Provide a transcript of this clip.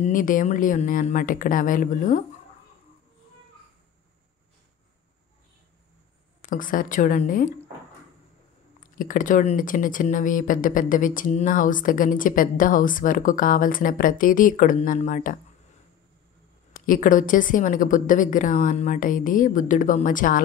అన్ని దేవుళ్ళు ఉన్నాయి అన్నమాట ఇక్కడ అవైలబుల్. ఒకసారి చూడండి. ఇక్కడ చూడండి, చిన్న చిన్నవి, పెద్ద పెద్దవి, చిన్న హౌస్ దగ్గర నుంచి పెద్ద హౌస్ వరకు కావాల్సిన ప్రతిదీ ఇక్కడ ఉందన్నమాట. ఇక్కడ వచ్చేసి మనకి బుద్ధ విగ్రహం అన్నమాట. ఇది బుద్ధుడి బొమ్మ చాలా.